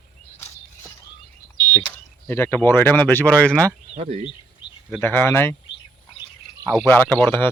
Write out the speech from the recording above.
ঠিক, এটা একটা বড়, এটা মানে বেশি বড় হয়ে গেছে না? আরে। এটা দেখা হয় নাই। আর উপরে আরেকটা বড় দেখা।